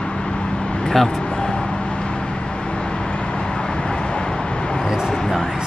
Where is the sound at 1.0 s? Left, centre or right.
Left.